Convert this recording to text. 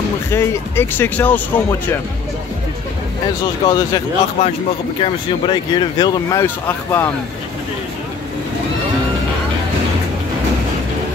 G XXL schommeltje. En zoals ik altijd zeg, een achtbaantje mag op de kermis niet ontbreken. Hier de Wilde Muis achtbaan.